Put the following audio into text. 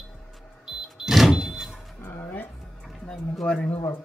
All right, now I'm gonna go ahead and remove our